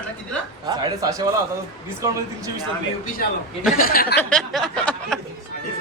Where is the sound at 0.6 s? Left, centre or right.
Centre.